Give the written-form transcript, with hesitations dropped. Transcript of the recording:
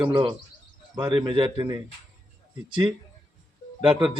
భారీ మెజార్టీని ఇచ్చి డాక్టర్.